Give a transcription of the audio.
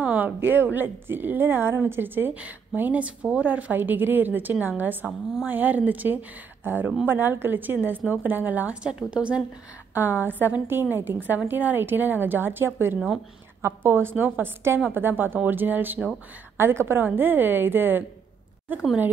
அப்படியே உள்ள ஜில்லுன்னு ஆரம்பிச்சிருச்சு. -4 or 5 degree இருந்துச்சு. நாங்கள் செம்மையாக இருந்துச்சு. ரொம்ப நாள் கழித்து இந்த ஸ்னோக்கு நாங்கள் லாஸ்ட்டாக 2017 I think 17 or 18 நாங்கள் ஜார்ஜியா போயிருந்தோம். அப்போது snow first time அப்போ தான் பார்த்தோம், ஒரிஜினல் ஸ்னோ. அதுக்கப்புறம் வந்து இது அதுக்கு முன்னாடி.